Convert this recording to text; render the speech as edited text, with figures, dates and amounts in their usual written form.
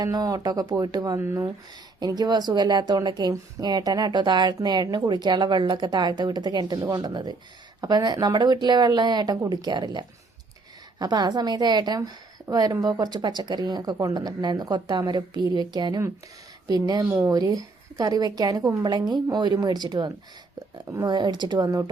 Auto ഒക്കെ പോയിട്ട് വന്നു. എനിക്ക് സുഖമില്ലാത്തതുകൊണ്ടൊക്കെ ഏട്ടനാട്ടോ താഴത്തുനിന്ന് ഏട്ടന് കുടിക്കാനുള്ള വെള്ളമൊക്കെ താഴത്തെ വീട്ടിലത്തെ കിണറ്റിൽ നിന്ന് കൊണ്ടുവന്നത്. അപ്പം നമ്മുടെ വീട്ടിലെ വെള്ളം ഏട്ടൻ കുടിക്കാറില്ല. അപ്പോൾ ആ സമയത്ത് ഏട്ടൻ വരുമ്പോൾ കുറച്ച് പച്ചക്കറിയൊക്കെ കൊണ്ടുവന്നിട്ടുണ്ടായിരുന്നു. കൊത്താമര ഉപ്പേരി വെക്കാനും പിന്നെ മോര് കറി വെക്കാനും കുമ്പളങ്ങി മോര് മേടിച്ചിട്ട് വന്നു കേട്ടോ.